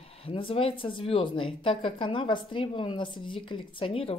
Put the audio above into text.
Называется звездной, так как она востребована среди коллекционеров.